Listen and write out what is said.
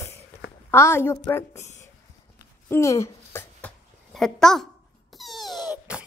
아, 이거 백. 네. 됐다.